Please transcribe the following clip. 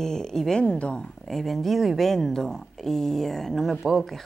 Y vendo, he vendido y vendo, y no me puedo quejar.